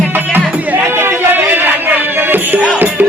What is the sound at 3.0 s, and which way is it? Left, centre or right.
Speech, right.